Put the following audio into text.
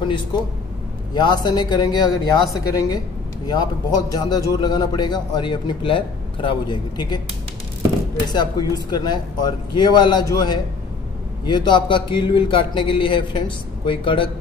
अपन इसको यहाँ से नहीं करेंगे, अगर यहाँ से करेंगे तो यहाँ पे बहुत ज़्यादा जोर लगाना पड़ेगा और ये अपनी प्लायर ख़राब हो जाएगी, ठीक है। ऐसे आपको यूज़ करना है। और ये वाला जो है ये तो आपका कील वील काटने के लिए है फ्रेंड्स, कोई कड़क।